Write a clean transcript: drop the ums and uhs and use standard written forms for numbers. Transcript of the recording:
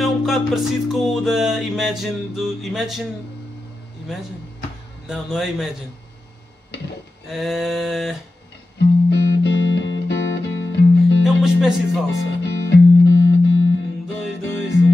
É um bocado parecido com o da Imagine do Imagine. Imagine? Não, não é Imagine. É uma espécie de valsa. 1, 2, 2, 1.